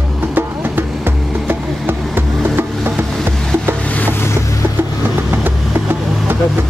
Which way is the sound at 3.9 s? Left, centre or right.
Left.